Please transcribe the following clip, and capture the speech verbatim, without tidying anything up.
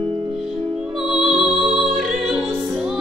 Море.